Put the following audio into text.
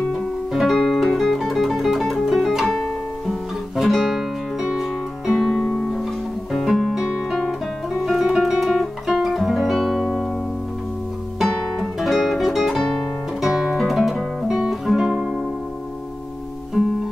(no speech)